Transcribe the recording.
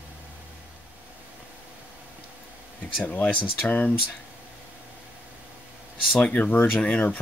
Accept the license terms. Select your version. Enter.